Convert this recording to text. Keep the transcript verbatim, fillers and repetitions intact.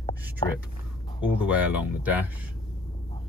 Strip all the way along the dash.